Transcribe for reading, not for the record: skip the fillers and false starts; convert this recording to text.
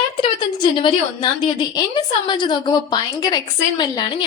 2025 ജനുവരി 1-ാം തീയതി എന്നെ സംബന്ധിച്ച് നോക്കുമ്പോൾ ഭയങ്കര എക്സൈറ്റ്മെന്റിലാണ് ഞാൻ.